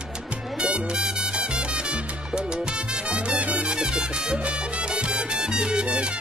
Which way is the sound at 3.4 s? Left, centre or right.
Right.